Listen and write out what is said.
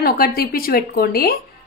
ఒకటి తీపిచ్చి పెట్టుకోండి.